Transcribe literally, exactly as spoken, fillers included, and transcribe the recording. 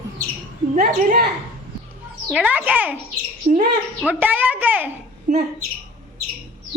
ഇങ്ങടാക്കേ, മുട്ടായിയാക്കേ.